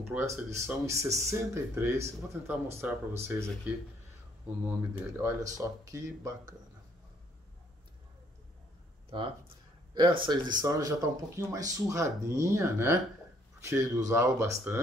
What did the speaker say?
Comprou essa edição em 63. Eu vou tentar mostrar para vocês aqui o nome dele. Olha só que bacana. Tá? Essa edição ela já está um pouquinho mais surradinha, né? Porque ele usava bastante.